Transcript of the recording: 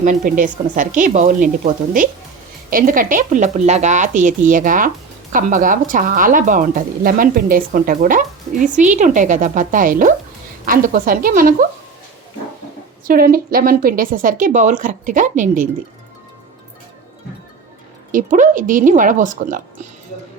Lemon పిండి వేసుకునేసరికి bowl నిండిపోతుంది. ఎందుకంటే పుల్ల పుల్లగా, తీయ తీయగా, కమ్మగా చాలా బాగుంటుంది. లెమన్ పిండి వేసుకుంటే కూడా ఇది స్వీట్ ఉంటాయి కదా బత్తాయిలు, అందుకోసానికి మనకు చూడండి లెమన్ పిండి వేసేసరికి బౌల్ కరెక్ట్గా నిండింది. ఇప్పుడు దీన్ని వడబోసుకుందాం.